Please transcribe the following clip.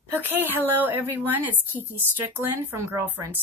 Okay, hello everyone. It's Kiki Strickland from Girlfriend.